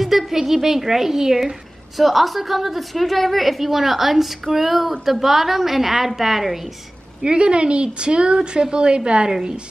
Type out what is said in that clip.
This is the piggy bank right here. So it also comes with a screwdriver if you want to unscrew the bottom and add batteries. You're going to need 2 AAA batteries.